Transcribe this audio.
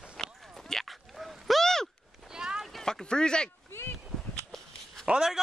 Yeah. Woo! Fucking freezing. Oh, there you go.